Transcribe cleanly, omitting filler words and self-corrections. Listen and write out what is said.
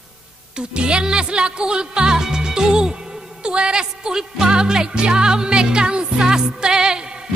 Tú tienes la culpa, tú eres culpable, ya me cansaste.